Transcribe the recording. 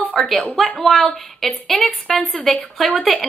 or get Wet n Wild. It's inexpensive. They can play with it and